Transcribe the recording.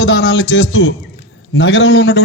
దానాలను చేస్తూ నగరంలో ఉన్నటువంటి.